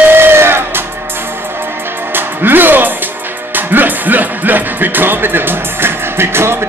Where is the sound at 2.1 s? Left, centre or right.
Right.